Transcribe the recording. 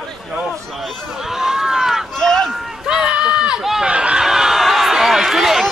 No offside. Oh, he's done it.